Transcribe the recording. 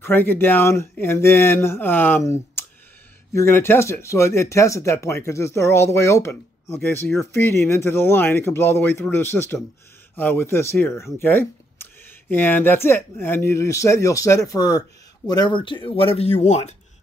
Crank it down, and then you're going to test it. So it tests at that point because they're all the way open. Okay, so you're feeding into the line. It comes all the way through the system with this here. Okay, and that's it. And you'll set it for whatever you want.